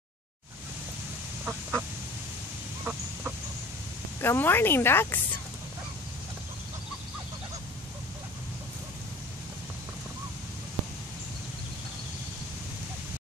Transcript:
Good morning, ducks.